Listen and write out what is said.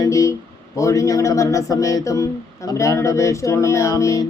വേണ്ടി ഇപ്പോഴും ഞങ്ങളുടെ മരണസമയത്തും തമ്പുരാനോട് അപേക്ഷിച്ചുകൊള്ളണമേ. ആമേൻ.